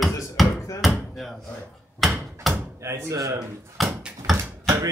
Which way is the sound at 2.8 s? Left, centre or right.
Right.